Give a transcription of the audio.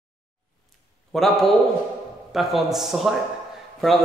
What up all? Back on site for another